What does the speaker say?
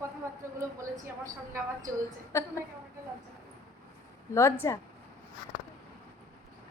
কথাবার্তাগুলো বলেছি আমার সামনে আবার চলছে, শুনে কেমন একটা লজ্জা লাগে। লজ্জা।